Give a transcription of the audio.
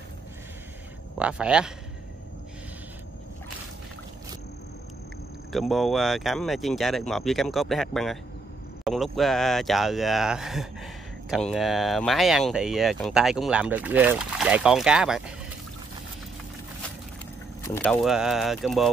Quá khỏe. Combo cám chiên chả được một với cám cốt để hát bạn ơi. Trong lúc chờ cần máy ăn thì cần tay cũng làm được vài con cá bạn. Mình câu combo.